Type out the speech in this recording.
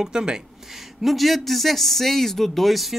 Também. No dia 16 do 2,